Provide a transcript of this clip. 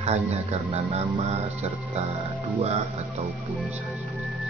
Hanya karena nama serta dua ataupun satu.